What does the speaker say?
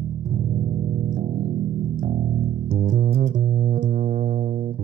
(no speech)